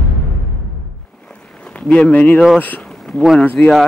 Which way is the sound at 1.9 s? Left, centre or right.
Centre.